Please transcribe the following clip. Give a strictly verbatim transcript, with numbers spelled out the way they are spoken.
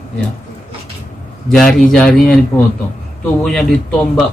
Ya. Jari-jarinya dipotong, tubuhnya ditombak.